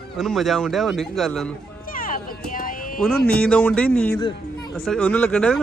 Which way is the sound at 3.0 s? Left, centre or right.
Centre.